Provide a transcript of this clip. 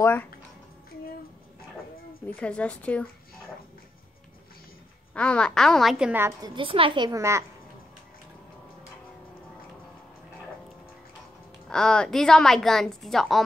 Yeah. Because us two. I don't like the map. This is my favorite map. These are my guns. These are all